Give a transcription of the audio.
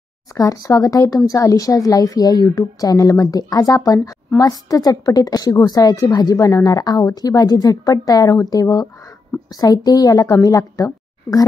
नमस्कार, स्वागत आहे तुमचं अलिशाज लाईफ या यूट्यूब चॅनलमध्ये. आज आपण मस्त चटपटीत अशी घोसाळ्याची भाजी बनवणार आहोत. ही भाजी झटपट तयार होते व साहित्यही याला कमी लागतं.